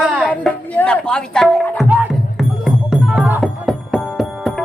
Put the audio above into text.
இந்த பாவி.